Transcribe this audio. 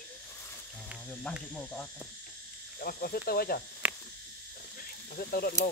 វាមិនបានតិចមកក៏អត់ដែរ។ មកសទៅអីចាមកទៅរត់លោក។